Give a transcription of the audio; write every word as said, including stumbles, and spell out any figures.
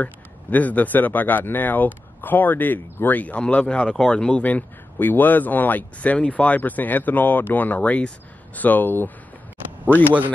This is the setup I got now. Car did great. I'm loving how the car is moving. We was on like seventy-five percent ethanol during the race, so really wasn't.